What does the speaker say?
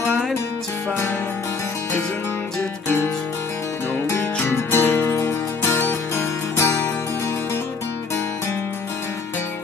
I lit a fire. Isn't it good Norwegian wood?